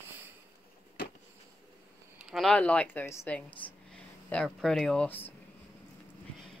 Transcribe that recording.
And I like those things. They're pretty awesome.